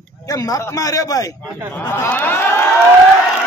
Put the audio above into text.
કે માપમાં રે ભાઈ.